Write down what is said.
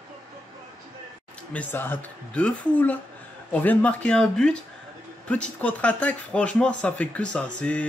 Mais c'est un truc de fou là. On vient de marquer un but. Petite contre-attaque, franchement, ça fait que ça.